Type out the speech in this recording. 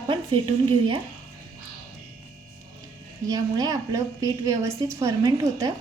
आपण फेटून घेऊया. यामुळे आपलं पीठ व्यवस्थित फर्मेंट होतं.